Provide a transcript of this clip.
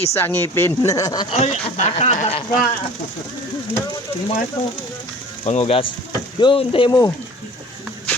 Isa ngipin. Ay, bata, bata. Sino mga ito? Pangugas. Yun, tayo mo.